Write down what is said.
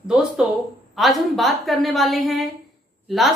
दोस्तों, आज हम बात करने वाले हैं लास्ट।